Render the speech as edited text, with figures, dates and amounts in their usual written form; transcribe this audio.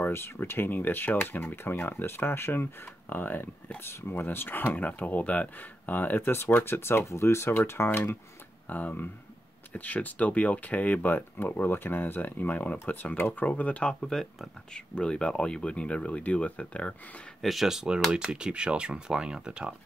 Far as retaining this shell, is going to be coming out in this fashion, and it's more than strong enough to hold that. If this works itself loose over time, it should still be okay, but what we're looking at is that you might want to put some Velcro over the top of it, but that's really about all you would need to really do with it there. It's just literally to keep shells from flying out the top.